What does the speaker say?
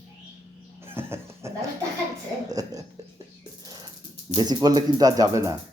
বেশি করলে কিন্তু আর যাবে না।